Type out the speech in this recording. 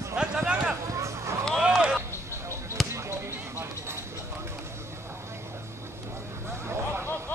Langsam, langsam!